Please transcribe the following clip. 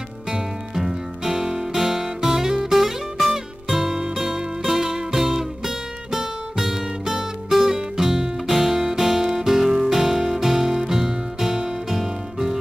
(no speech)